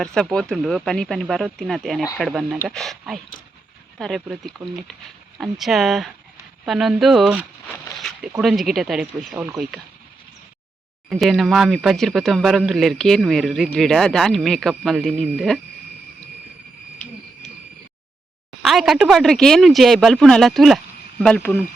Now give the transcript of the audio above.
ಬರ್ಸ ಪೋತುಂಡು, ಪನಿ ಪನಿ ಬರೋತ್ತಿನತೆ ಯಾನ್ ಎಕ್ಕಡ ಬನ್ನಾಗ. ಆಯ್ ತಾರೆ ಪೂರ ತಿಕ್ಕೊಂಡಿಟ್ಟು ಅಂಚ ಪನೊಂದು ಕುಡೊಂಜಿ ಗಿಡ ತಡೆ ಪೋಯಿ ಅವ್ಲು ಕೊಯ್ಕ. ಅಂಚ ಮಾಮಿ ಪಜ್ಜಿರ್ ಪತ್ತೊಂದು ಬರೊಂದುಲ್ಲೆರ್ ಕೇನುವೆರ್ ರಿದ್ವಿಡ ದಾನಿ ಮೇಕಪ್ ಮಲ್ದಿನಿಂದ್. ಆಯ್ ಕಟ್ಟುಪಾಡ್ರಕ್ಕೆ ಏನು ಜಿ ಆಯ್ ಬಲ್ಪುನಲ್ಲ ತೂಲ ಬಲ್ಪುನು.